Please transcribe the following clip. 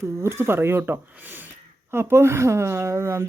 തീർത്ത് പറയും കേട്ടോ. അപ്പോൾ.